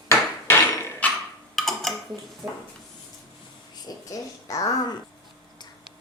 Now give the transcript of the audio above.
Сидиш там.